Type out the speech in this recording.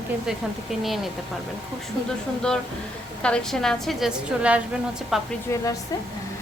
কিন্তু এখান থেকে নিয়ে নিতে পারবেন। খুব সুন্দর সুন্দর কালেকশন আছে, জাস্ট চলে আসবেন হচ্ছে পাপড়ি জুয়েলার্সে।